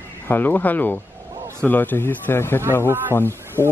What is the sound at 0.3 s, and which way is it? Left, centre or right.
A man's voice, left.